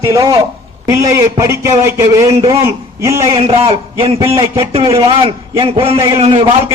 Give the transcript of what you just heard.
பிள்ளையை படிக்க வைக்க வேண்டும், இல்லை என்றால் என் பிள்ளை கெட்டு விடுவான், என் குழந்தைகளின் வாழ்க்கை.